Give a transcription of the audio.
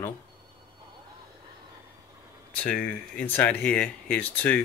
To inside here, here's two